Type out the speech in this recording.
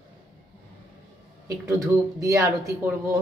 একটু ধূপ দিয়ে আরতি করব।